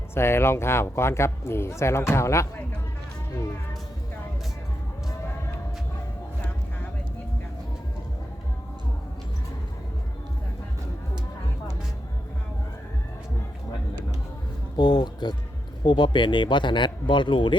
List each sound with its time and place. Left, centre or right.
0.1 s speech: left
14.8 s a sound: left
15.8 s speech: left